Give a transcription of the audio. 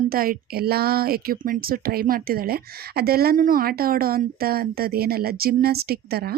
ಅಂತ ಎಲ್ಲ equipments try ಮಾಡ್ತಿದ್ದಾಳೆ. ಅದೆಲ್ಲನೂ ಆಟ ಆಡೋ ಅಂಥದ್ದೇನಲ್ಲ, ಜಿಮ್ನಾಸ್ಟಿಕ್ ಥರ.